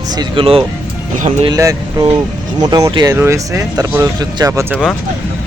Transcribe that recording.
সিটগুলো আলহামদুলিল্লাহ একটু মোটামুটি রয়েছে, তারপরে একটু চাপা চাপা।